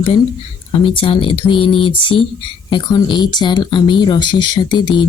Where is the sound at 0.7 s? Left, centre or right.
Left.